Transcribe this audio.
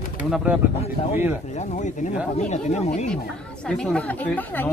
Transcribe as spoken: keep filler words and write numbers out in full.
Es una prueba preconstituida. Ya no, oye, tenemos familia, tenemos hijos. Eso es lo que usted no.